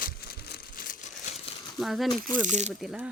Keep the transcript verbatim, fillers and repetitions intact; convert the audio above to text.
மருதாணி பூ எப்படி இருக்கு பற்றியெல்லாம்.